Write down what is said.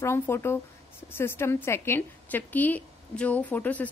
From photo system second, जबकि जो photo.